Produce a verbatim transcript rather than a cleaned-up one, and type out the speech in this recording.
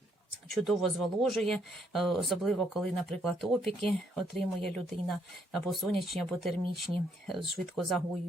Чудово зволожує, особливо коли, наприклад, опіки отримує людина, або сонячні, або термічні, швидко загоюють.